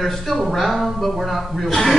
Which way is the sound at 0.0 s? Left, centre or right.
Centre.